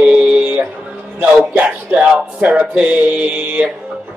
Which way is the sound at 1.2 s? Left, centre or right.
Centre.